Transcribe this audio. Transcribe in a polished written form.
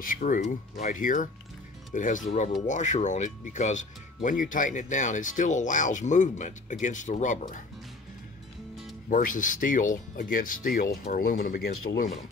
Screw right here that has the rubber washer on it, because when you tighten it down, it still allows movement against the rubber versus steel against steel or aluminum against aluminum.